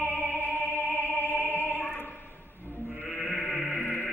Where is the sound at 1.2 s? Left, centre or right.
Right.